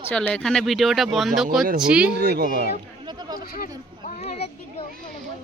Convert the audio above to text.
চলো এখানে ভিডিওটা বন্ধ করছি। রে বাবা।